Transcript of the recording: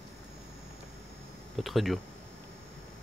Pas très dur.